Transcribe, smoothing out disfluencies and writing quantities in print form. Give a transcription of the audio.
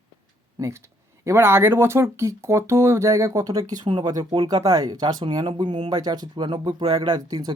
Next, এবার আগের বছর কি কত জায়গায় কতটা কি শূন্যপদ? কলকাতায় 499, মুম্বাই 494, প্রয়াগরাজ 300।